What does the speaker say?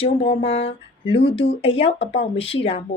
ကျွန်းပေါ်မှာလူသူအရောက်အပေါက်မရှိတာမို့။